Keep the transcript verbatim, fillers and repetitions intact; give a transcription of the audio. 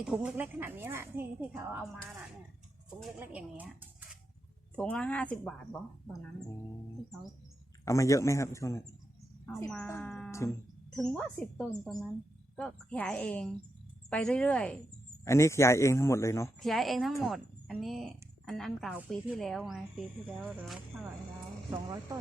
ถุงเล็กๆขนาดนี้แหละที่ที่เขาเอามาน่ะเนี่ยถุงเล็กๆอย่างเงี้ยถุงละห้าสิบบาทบ่ตอนนั้น อืม ที่เขา เอามาเยอะไหมครับช่วงนั้น เอามา ถึง ถึงว่าสิบต้นตอนนั้น ก็ขยายเองไปเรื่อย อันนี้ขยายเองทั้งหมดเลยเนาะ ๆ ขยายเองทั้งหมด อันนี้อันอันเก่าปีที่แล้วไงปีที่แล้วเหลือเท่าไหร่แล้วสองร้อยต้น